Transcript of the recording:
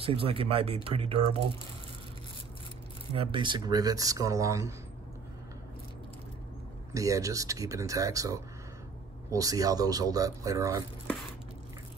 Seems like it might be pretty durable. You got basic rivets going along the edges to keep it intact, so we'll see how those hold up later on.